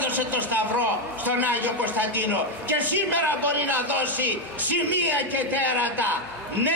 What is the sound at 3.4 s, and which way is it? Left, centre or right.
A man's voice, right.